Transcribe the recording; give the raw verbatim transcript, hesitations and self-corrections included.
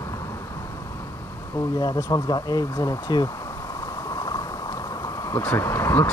Oh yeah, this one's got eggs in it too. Looks like, looks.